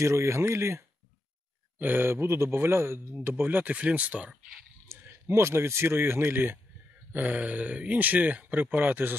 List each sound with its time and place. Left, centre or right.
0.0 s speech: right
1.8 s speech: right
4.3 s speech: centre
4.8 s a sound: right
5.3 s speech: right